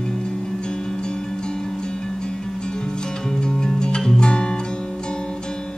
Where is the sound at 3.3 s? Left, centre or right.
Centre.